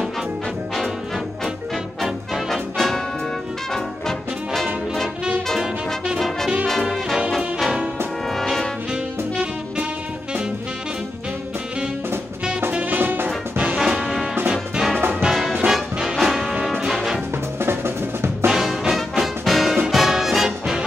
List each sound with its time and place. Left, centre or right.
2.0 s music: centre
6.1 s brass instrument: centre
7.3 s music: centre
8.3 s brass instrument: centre
8.9 s music: centre
12.9 s music: right
13.7 s music: centre
15.0 s music: right
15.3 s music: centre
16.2 s brass instrument: centre
17.6 s drum: right
18.5 s music: centre